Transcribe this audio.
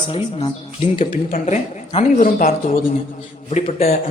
நான் லிங்கை பின் பண்ணுறேன், அனைவரும் பார்த்து ஓதுங்க. இப்படிப்பட்ட.